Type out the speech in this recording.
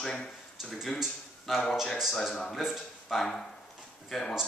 To the glute. Now watch the exercise now. Lift, bang. Okay, once.